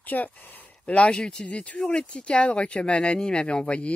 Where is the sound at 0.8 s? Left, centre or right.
Left.